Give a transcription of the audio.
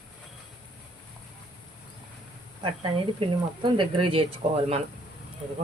పట్ట అనేది పిండి మొత్తం దగ్గరకు చేర్చుకోవాలి మనం. ఇదిగో.